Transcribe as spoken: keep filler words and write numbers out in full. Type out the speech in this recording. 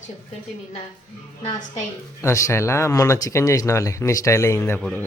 చెప్తుంటే నిన్న నా స్టైల్. నా స్టైలా? మొన్న చికెన్ చేసిన వాళ్ళే, నీ స్టైల్ అయింది అప్పుడు.